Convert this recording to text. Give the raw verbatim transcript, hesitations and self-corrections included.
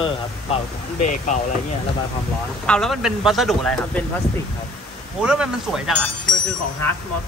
ครับเป่าเบรกเป่าอะไรเงี้ยระบายความร้อน เอาแล้วมันเป็นวัสดุอะไรครับ มันเป็นพลาสติกครับ โหแล้วมันมันสวยจังอ่ะ มันคือของ Hart.